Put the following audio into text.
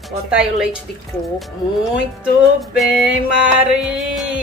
Bota aí o leite de coco. Muito bem, Maria.